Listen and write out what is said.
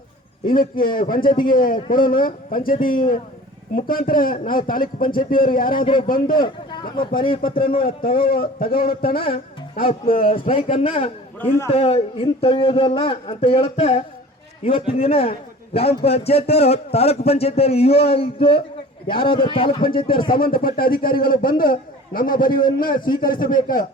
ಇದಕ್ಕೆ ಪಂಚಾಯತಿಗೆ ಕೊಡೋಣ. ಪಂಚಾಯತಿ ಮುಖಾಂತರ ನಾವು ತಾಲೂಕು ಪಂಚಾಯತಿಯವರು ಯಾರಾದರೂ ಬಂದು ನಮ್ಮ ಮನವಿ ಪತ್ರವನ್ನು ತಗೊಳ್ಳತನ ನಾವು ಸ್ಟ್ರೈಕ್ ಅನ್ನ ಹಿಂತೆಗೆಯೋದಲ್ಲ ಅಂತ ಹೇಳುತ್ತಾ, ಇವತ್ತಿನ ದಿನ ಗ್ರಾಮ ಪಂಚಾಯತಿಯವರು, ತಾಲೂಕು ಪಂಚಾಯತಿಯವರು ಯುವ ಇದ್ದು ಯಾರಾದರೂ ತಾಲೂಕು ಪಂಚಾಯತಿಯವರು ಸಂಬಂಧಪಟ್ಟ ಅಧಿಕಾರಿಗಳು ಬಂದು ನಮ್ಮ ಮನವಿಯನ್ನ ಸ್ವೀಕರಿಸಬೇಕು.